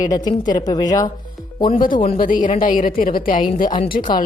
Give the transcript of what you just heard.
இடத்தின் திறப்பு விழா 9/9/2025 அன்று காலை.